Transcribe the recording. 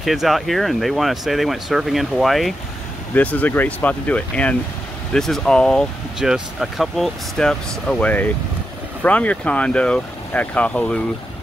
Kids out here and they want to say they went surfing in Hawaii, this is a great spot to do it. And this is all just a couple steps away from your condo at Kahaluu